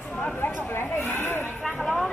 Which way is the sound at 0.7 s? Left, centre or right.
Left.